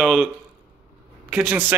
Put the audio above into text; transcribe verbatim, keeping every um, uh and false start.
So, kitchen sink.